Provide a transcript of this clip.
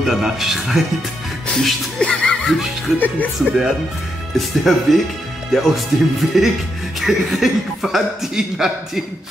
Danach schreit, beschritten zu werden, ist der Weg, der aus dem Weg Geringverdiener dient.